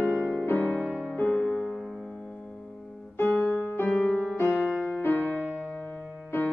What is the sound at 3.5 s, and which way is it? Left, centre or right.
Music, left.